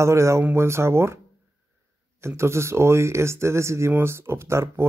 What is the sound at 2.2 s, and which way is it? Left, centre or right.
Speech, right.